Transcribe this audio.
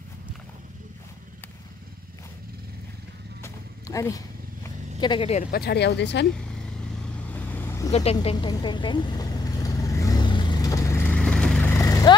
अहिले केटाकेटीहरू पछाडि आउँदैछन्। ट्याङ ट्याङ ट्याङ ट्याङ ट्याङ।